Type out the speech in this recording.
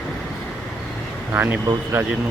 નાની બહુચરાજીનું.